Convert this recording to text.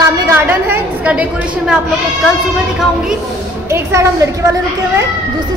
सामने गार्डन है जिसका डेकोरेशन मैं आप लोग को कल सुबह दिखाऊंगी। एक साइड हम लड़की वाले रुके हुए हैं, दूसरी